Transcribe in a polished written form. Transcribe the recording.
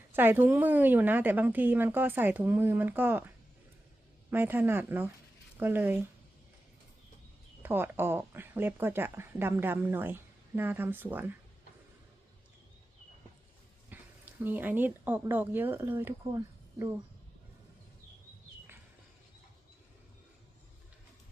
ใส่ถุงมืออยู่นะ แต่บางทีมันก็ใส่ถุงมือมันก็ ไม่ถนัดเนาะก็เลย ถอดออกเล็บก็จะดำๆหน่อย หน้าทำสวน นี่ไอ้นี่ออกดอกเยอะเลยทุกคนดู